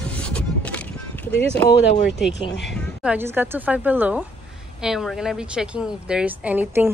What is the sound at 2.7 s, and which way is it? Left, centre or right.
Speech, centre.